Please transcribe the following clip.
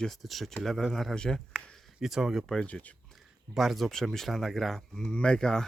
23 level na razie. I co mogę powiedzieć? Bardzo przemyślana gra, mega.